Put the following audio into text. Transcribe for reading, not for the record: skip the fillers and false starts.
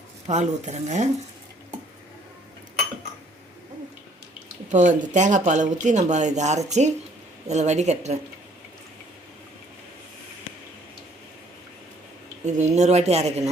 பால் ஊற்றுறேங்க. இப்போ இந்த தேங்காய் பாலை ஊற்றி நம்ம இதை அரைச்சி இதில் வடிகட்டுறேன். இது இன்னொரு வாட்டி அரைக்கணும்.